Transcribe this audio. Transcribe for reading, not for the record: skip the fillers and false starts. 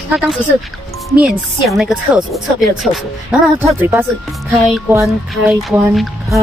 他当时是面向那个厕所，侧边的厕所，然后他嘴巴是开关开关开。